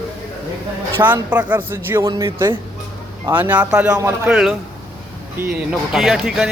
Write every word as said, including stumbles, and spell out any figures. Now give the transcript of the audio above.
छान प्रकारचं जेवण मिळतंय आणि आता आल्यावर आम्हाला कळलं की नको. की या ठिकाणी.